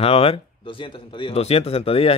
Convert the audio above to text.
Ajá, a ver. 200 sentadillas. 200 sentadillas.